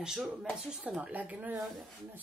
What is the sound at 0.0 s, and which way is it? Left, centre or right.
Speech, centre.